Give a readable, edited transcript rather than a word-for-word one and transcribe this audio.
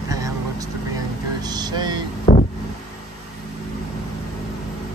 Pan looks to be in good shape.